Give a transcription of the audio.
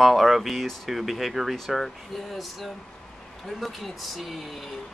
ROVs to behavior research? Yes, we're looking at see.